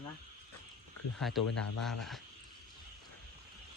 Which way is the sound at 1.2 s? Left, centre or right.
Centre.